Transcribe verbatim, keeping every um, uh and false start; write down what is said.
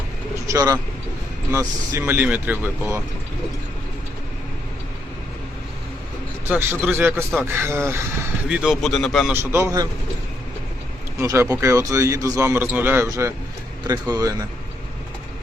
Вчора у нас сім міліметрів випало. Так що, друзі, якось так. Е, Відео буде, напевно, що довге. Ну, вже поки от їду з вами розмовляю вже три хвилини.